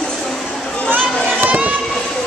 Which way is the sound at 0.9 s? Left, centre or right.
Right.